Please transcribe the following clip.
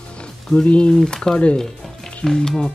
グリーンカレー、キーマ。